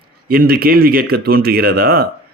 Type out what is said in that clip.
என்று கேள்வி கேட்க தோன்றுகிறதா?